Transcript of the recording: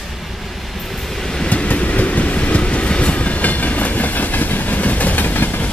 (no speech)